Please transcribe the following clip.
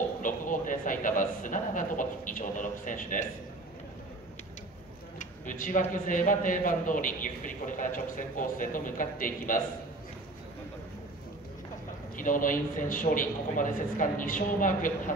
6号艇埼玉砂永智樹、以上の6選手です。内枠勢は定番通り、ゆっくりこれから直線コースへと向かっていきます。昨日の陰線勝利、ここまで節間2勝マーク。